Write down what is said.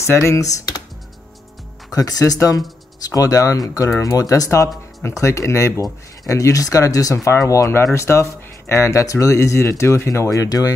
Settings, click System, scroll down, go to Remote Desktop, and click Enable. And you just got to do some firewall and router stuff, and that's really easy to do if you know what you're doing.